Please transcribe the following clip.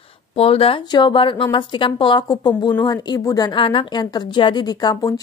Polda Jawa Barat memastikan pelaku pembunuhan ibu dan anak yang terjadi di Kampung